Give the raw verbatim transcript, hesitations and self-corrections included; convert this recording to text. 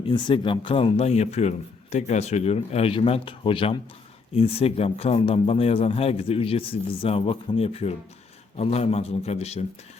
Instagram kanalından yapıyorum. Tekrar söylüyorum, Ercüment Hocam Instagram kanalından bana yazan herkese ücretsiz yıldızlama bakımını yapıyorum. Allah'a emanet olun kardeşlerim.